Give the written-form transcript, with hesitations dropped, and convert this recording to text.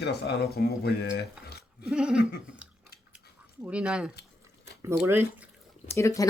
쌓아놓고 먹어예. 우리는 목을 이렇게.